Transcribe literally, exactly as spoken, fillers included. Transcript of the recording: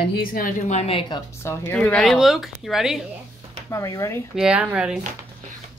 And he's gonna do my makeup, so here we Are you ready, go. Luke? You ready? Yeah. Mom, are you ready? Yeah, I'm ready.